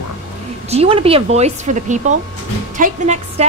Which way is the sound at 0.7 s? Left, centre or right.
Centre.